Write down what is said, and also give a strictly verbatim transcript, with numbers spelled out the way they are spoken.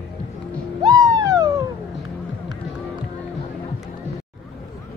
Woo!